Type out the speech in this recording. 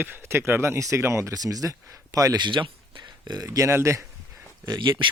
Tekrardan Instagram adresimizde paylaşacağım. Genelde 70.